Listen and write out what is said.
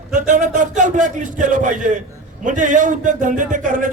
तर त्यांना तात्काळ ब्लॅकलिस्ट केलं पाहिजे. म्हणजे हे उद्योग धंदे ते करण्याचा.